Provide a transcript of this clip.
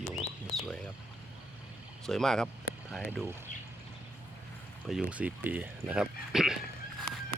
ยุงสวยครับ สวยมากครับถ่ายให้ดู พยุง4 ปีนะครับ